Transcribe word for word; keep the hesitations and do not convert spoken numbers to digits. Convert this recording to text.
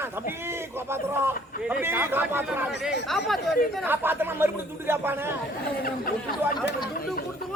தம்பி காப்பாத்துறோம், தம்பி காப்பாத்துறோம். காப்பாத்த வேண்டியது. காப்பாத்தினா மறுபடியும் துட்டு கேட்பானே. துட்டு வாங்கி. துட்டு கொடுத்து.